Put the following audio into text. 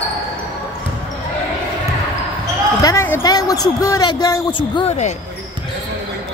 If that ain't what you good at, that ain't what you good at.